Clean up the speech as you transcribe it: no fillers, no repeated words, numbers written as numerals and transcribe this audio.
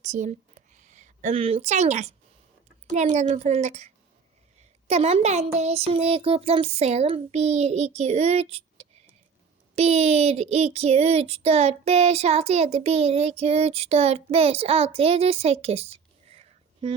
Seçeyim. Sen gel. Benim adım Fındık. Tamam, ben de şimdi gruplarımızı sayalım. 1, 2, 3, 1, 2, 3, 4, 5, 6, 7. 1, 2, 3, 4, 5, 6, 7, 8.